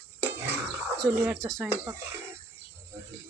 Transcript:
चुलीवरचा स्वयंपाक.